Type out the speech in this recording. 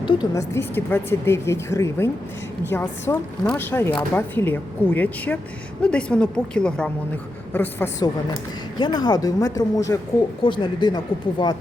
Тут у нас 229 гривень м'ясо, наша ряба, філе куряче. Ну, десь воно по кілограму у них розфасоване. Я нагадую, в метро може кожна людина купувати.